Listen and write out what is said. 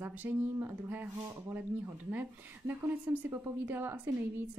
Zavřením druhého volebního dne. Nakonec jsem si popovídala asi nejvíc.